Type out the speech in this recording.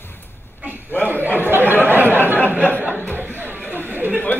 Well,